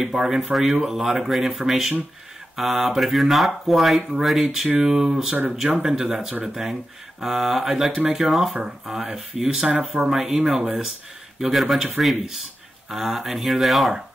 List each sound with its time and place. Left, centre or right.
0.0 s speech: centre
9.7 s speech: right
10.0 s speech: centre